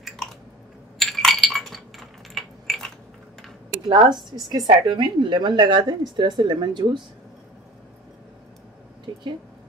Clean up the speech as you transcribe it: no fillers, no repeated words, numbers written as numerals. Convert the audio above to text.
Glass इसके साइडों में लेमन लगा दें, इस तरह से लेमन जूस, ठीक है।